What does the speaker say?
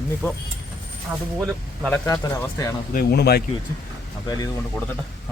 ഇന്നിപ്പോൾ അതുപോലും നടക്കാത്തൊരവസ്ഥയാണ്. അപ്പോൾ ഊണ് ബാക്കി വെച്ച് അപ്പോൾ ഇത് കൊണ്ട് കൊടുത്തിട്ട്.